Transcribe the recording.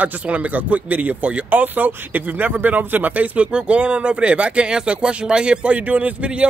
I just want to make a quick video for you. Also, if you've never been over to my Facebook group, go on over there. If I can't answer a question right here for you during this video,